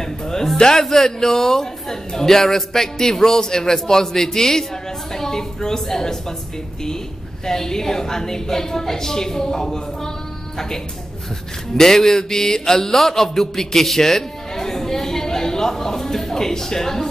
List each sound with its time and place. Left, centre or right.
0.0 s a sound: centre
0.7 s a man's voice: centre
7.4 s a man's voice: centre
11.7 s mantra: centre